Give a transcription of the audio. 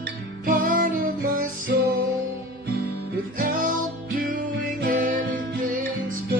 Part of my soul without doing anything special.